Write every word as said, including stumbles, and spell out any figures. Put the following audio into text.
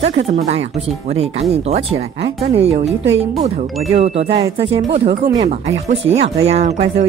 这可怎么办呀？不行，我得赶紧躲起来。哎，这里有一堆木头，我就躲在这些木头后面吧。哎呀，不行呀，这样怪兽。